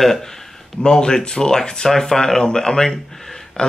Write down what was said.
moulded to look like a TIE fighter helmet. I mean, and